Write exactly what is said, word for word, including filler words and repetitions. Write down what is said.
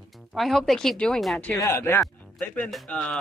I hope they keep doing that too. Yeah, they, they've been. Uh,